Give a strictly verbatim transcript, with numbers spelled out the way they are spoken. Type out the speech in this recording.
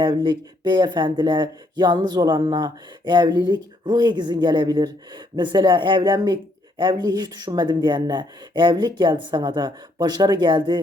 Evlilik, beyefendiler, yalnız olanla evlilik, ruh ikizin gelebilir. Mesela evlenmek, evliliği hiç düşünmedim diyenle evlilik geldi sana da, başarı geldi.